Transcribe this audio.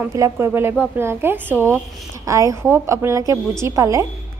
Fill up কৰিব লাগিব আপোনালোকে। চ' আই হোপ আপোনালোকে বুজি পালে।